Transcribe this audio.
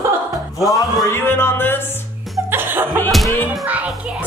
Vlog, were you in on this? Me?